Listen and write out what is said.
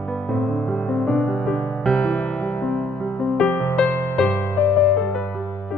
(no speech)